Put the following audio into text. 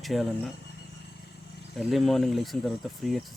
చేయాలన్నా early morning లేచిన తర్వాత ఫ్రీ ఎక్సర్సైజ్.